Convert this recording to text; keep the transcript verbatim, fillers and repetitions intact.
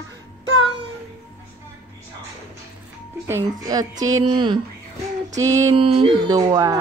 Tong. Tìnhจิน จินดัว.